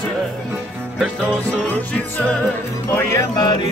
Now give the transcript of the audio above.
Što su ružice moje.